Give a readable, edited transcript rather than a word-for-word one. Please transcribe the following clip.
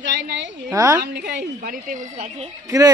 হ্যাঁ? বাড়িতে বসে আছে। কিরে?